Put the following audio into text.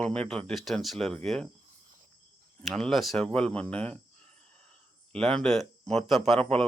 Metre டிஸ்டன்ஸில் இருக்குது. நல்ல செவ்வல் மண் லேண்டு. மொத்த பரப்பளவு.